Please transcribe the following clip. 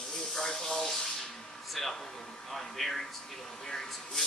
Wheel profiles and set up all the 90 bearings and get all the bearings and wheel.